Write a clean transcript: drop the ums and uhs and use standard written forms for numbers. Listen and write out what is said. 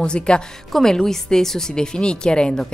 Musica, come lui stesso si definì, chiarendo che